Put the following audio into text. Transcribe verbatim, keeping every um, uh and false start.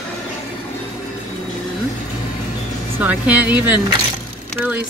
And so I can't even really